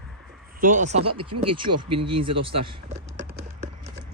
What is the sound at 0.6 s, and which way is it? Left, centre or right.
Speech, right.